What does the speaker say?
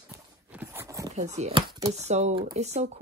Because yeah, it's so cool.